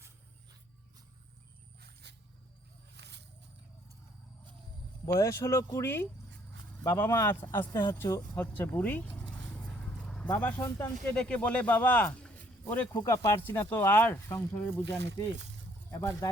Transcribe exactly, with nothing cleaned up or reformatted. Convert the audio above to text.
বয়স হলো কুড়ি, বাবা মা আস- আসতে হচ্ছে হচ্ছে বুড়ি। বাবা সন্তানকে ডেকে বলে, বাবা ওরে খোকা, পারছি না তো আর সংসারের বোঝা নিতে, এবার।